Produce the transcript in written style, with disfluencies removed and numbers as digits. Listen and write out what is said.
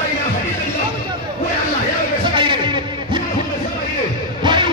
Ilaha illallah. Wai Allah, ya mai saka yi ne, ya mai saka yi ne.